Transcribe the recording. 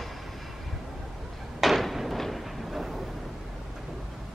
(no speech)